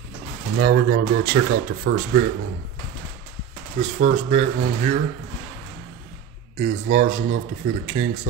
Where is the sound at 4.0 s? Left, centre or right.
Centre.